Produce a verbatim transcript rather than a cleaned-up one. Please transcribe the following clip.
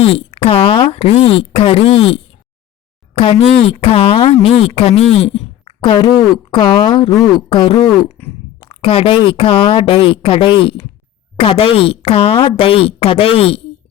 கா ரி கரி. கனி கா நி கனி. கரு கா ரு கரு. கடை கா டை கடை. கதை கா தை கதை.